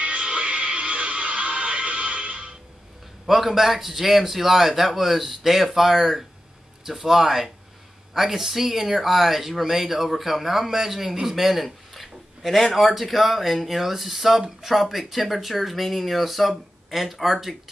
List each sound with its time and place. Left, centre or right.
0.0 s music: right
3.3 s speech: centre